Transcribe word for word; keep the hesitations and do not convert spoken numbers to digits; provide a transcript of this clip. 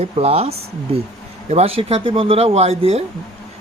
Plus B. এবার শিক্ষার্থী বন্ধুরা, ওয়াই দিয়ে।